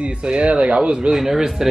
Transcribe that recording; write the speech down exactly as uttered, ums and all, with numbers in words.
So yeah, like I was really nervous today.